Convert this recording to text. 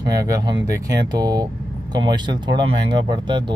में अगर हम देखें तो कमर्शियल थोड़ा महंगा पड़ता है।